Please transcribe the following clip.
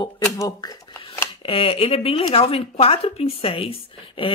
Evoke. Ele é bem legal, vem 4 pincéis.